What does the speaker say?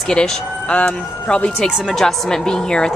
Skittish. Probably takes some adjustment being here at